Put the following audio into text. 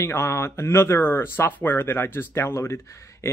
On another software that I just downloaded.